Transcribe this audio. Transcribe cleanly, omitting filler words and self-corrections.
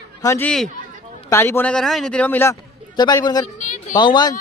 हाँ जी, पैरी पौना कर, हाँ, इन्नी देर बाद मिला। चल पैरी पौना कर। पाऊँ मान।